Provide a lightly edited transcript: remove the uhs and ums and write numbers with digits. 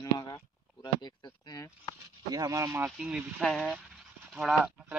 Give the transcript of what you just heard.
का पूरा देख सकते हैं। ये हमारा मार्किंग में बिछा है थोड़ा, मतलब।